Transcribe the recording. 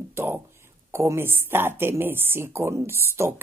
Come state messi con sto.